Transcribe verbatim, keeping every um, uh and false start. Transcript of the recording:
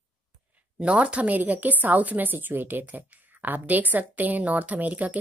North America के south में situated है। आप देख सकते हैं नॉर्थ अमेरिका के।